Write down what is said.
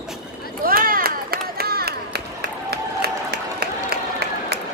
Два, да, да.